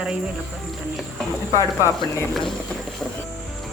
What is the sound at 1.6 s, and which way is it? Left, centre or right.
Speech, left.